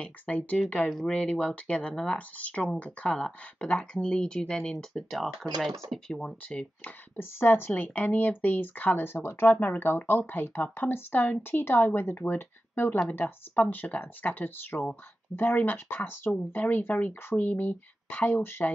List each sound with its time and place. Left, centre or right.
0.0 s speech: left
6.8 s speech: left